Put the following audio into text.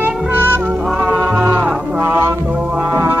ครองตัว